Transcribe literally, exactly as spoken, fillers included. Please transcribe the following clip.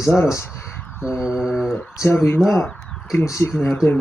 Зараз е, ця війна, крім всіх негативних.